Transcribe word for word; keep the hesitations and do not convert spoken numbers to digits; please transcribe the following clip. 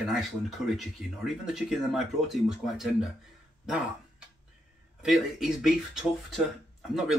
An Iceland curry chicken, or even the chicken in the MyProtein was quite tender. That, I feel, is beef tough to, I'm not really